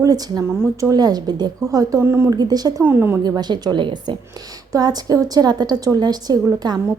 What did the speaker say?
বলেছিলাম আম্মু চলে আসবে, দেখো হয়তো অন্য মুরগিদের সাথে অন্য মুরগির বাসায় চলে গেছে। তো আজকে হচ্ছে রাতেটা চলে আসছে, এগুলোকে আম্মু।